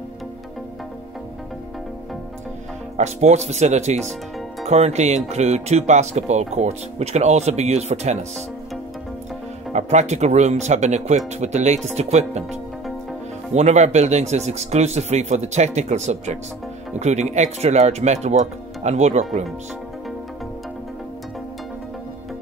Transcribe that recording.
Our sports facilities currently include 2 basketball courts, which can also be used for tennis. Our practical rooms have been equipped with the latest equipment. One of our buildings is exclusively for the technical subjects, including extra large metalwork and woodwork rooms.